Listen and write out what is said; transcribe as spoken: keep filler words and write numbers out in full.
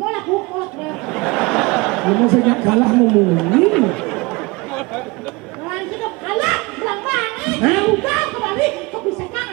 Molak, molak. Lu mau saya kalah ngomongin. Orang kita kalah, bilang banget. Hah? Udah kembali kebijakan.